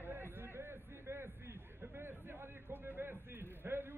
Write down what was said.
ميسي ميسي ميسي ميسي عليكم يا ميسي.